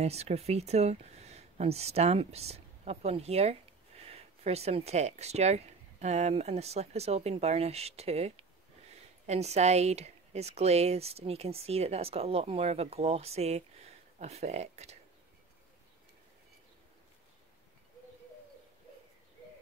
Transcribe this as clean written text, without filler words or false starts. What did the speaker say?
Sgraffito and stamps up on here for some texture, and the slip has all been burnished too. Inside is glazed, and you can see that that's got a lot more of a glossy effect.